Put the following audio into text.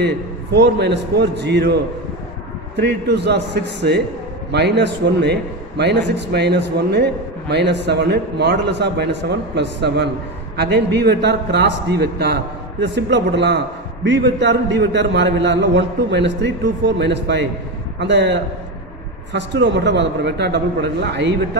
4 minus 4 0, 3 2 are 6, minus 1, minus 6 minus 1 minus 7, modulus of minus 7 plus 7. Again B vector cross D vector. இதை சிம்பிளாக போடலாம். B வெக்டாரும் D வெக்டாரும் மாறவில்லை. அதனால 1 2 minus 3 2 4 minus 5. அந்த first row மட்டும் பார்க்க போகிறோம். வெக்டார் டபுள் ப்ராடக்ட்ல ஐ வெக்டார்.